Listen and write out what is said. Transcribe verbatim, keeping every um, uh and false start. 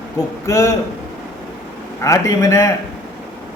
Cook ആ ടീമിനെ.